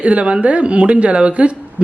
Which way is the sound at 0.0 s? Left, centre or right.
Right.